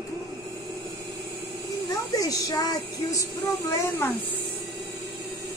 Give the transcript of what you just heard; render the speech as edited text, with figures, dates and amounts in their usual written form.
E não deixar que os problemas